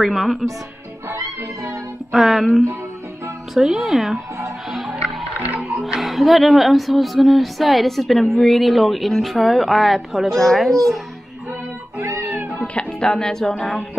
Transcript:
3 months. So yeah. I don't know what else I was gonna say. This has been a really long intro. I apologise. The cat's down there as well now.